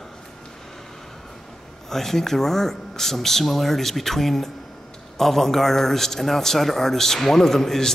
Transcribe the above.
I think there are some similarities between avant-garde artists and outsider artists. One of them is